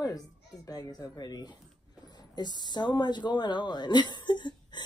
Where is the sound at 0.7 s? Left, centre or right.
Left.